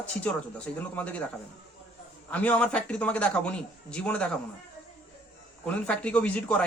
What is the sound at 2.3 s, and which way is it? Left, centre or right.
A man's voice, centre.